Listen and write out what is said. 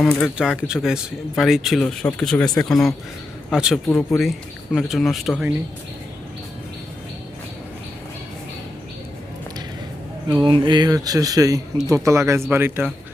আমাদের যা কিছু গ্যাস বাড়ি ছিল সব কিছু গ্যাস এখনও আছে পুরোপুরি, কোনো কিছু নষ্ট হয়নি। এবং এই হচ্ছে সেই দোতলা গ্যাস বাড়িটা।